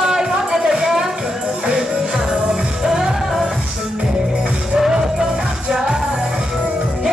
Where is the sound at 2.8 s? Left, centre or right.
Centre.